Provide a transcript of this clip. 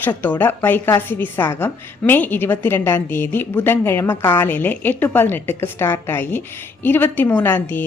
வருஷத்தோட வைகாசி விசாகம் மே 22ஆம் தேதி புதன்கிழமை காலையில் 8:18க்கு ஸ்டார்ட் ஆகி 23ஆம் தேதி.